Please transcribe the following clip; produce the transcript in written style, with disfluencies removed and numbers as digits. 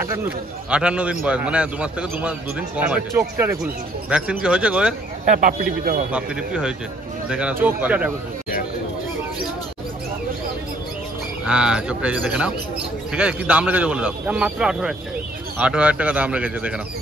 58 দিন। 58 দিন বয়স, মানে 2 মাস থেকে 2 মাস 2 দিন কম আছে। চোখটা দেখুন। ভ্যাকসিন কি হয়েছে গোয়ের? হ্যাঁ, পাপড়ি টিপি দেওয়া। পাপড়ি টিপি হয়েছে, দেখে নাও। চোখটা দেখো। হ্যাঁ, চোখটা এই যে দেখে নাও। ঠিক আছে, কি দাম রেখেছো বলে দাও। দাম মাত্র 18,000 টাকা। 18,000 টাকা দাম রেখেছে, দেখে নাও।